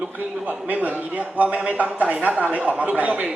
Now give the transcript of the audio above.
ลูกครึ่งหรือเปล่า ไม่เหมือนอีเนี่ยพ่อแม่ไม่ตั้งใจหน้าตาเลยออกมาแปลก ลูกครึ่งอเมริ